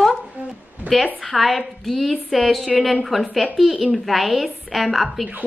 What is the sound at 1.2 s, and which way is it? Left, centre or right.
A woman's voice, centre.